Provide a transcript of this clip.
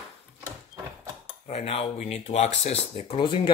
Right now we need to access the closing